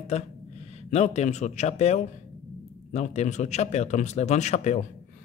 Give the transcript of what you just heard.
Não temos outro chapéu. Não temos outro chapéu. Estamos levando chapéu.